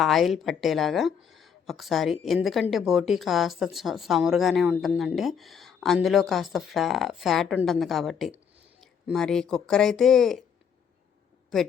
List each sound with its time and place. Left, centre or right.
0.0 s speech: centre